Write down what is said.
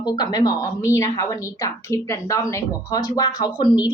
พบกับแม่หมอออมมี่นะคะ วันนี้กับคลิป random ในหัวข้อที่ว่าเขาคนนี้